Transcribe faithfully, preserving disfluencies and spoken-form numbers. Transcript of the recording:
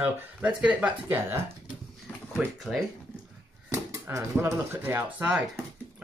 So let's get it back together quickly and we'll have a look at the outside.